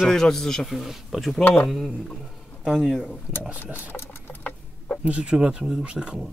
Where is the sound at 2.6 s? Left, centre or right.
Centre.